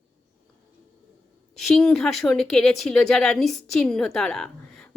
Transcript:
সিংহাসন কেড়েছিল যারা নিশ্চিহ্ন তারা।